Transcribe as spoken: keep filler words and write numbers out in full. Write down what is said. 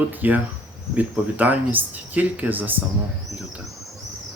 Тут є відповідальність тільки за саму людину.